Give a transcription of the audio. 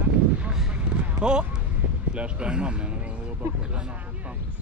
Ja. Flashbang-mannen och jobbar på den här. Fan.